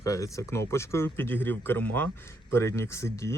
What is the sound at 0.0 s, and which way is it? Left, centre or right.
Speech, centre.